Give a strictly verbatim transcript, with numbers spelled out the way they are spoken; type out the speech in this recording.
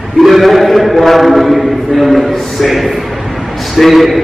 Because I kept Barton to keep your family safe. Stay.